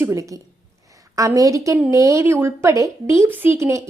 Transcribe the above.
കുലുക്കി. American navy ഉൾപ്പെടെ deep സീക്കിനെ